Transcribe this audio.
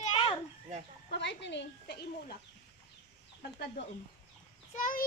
Par. Pamait ni, ta imulak. Pagkadoon. Sorry.